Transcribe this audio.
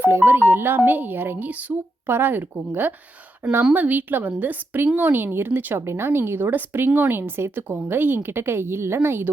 Flavour எல்லாமே இறங்கி சூப்பராக இருக்குங்க. நம்ம வீட்டில் வந்து ஸ்ப்ரிங் ஆனியன் இருந்துச்சு அப்படின்னா நீங்கள் இதோட ஸ்ப்ரிங் ஆனியன் சேர்த்துக்கோங்க. என்கிட்டக்க இல்லை, நான்.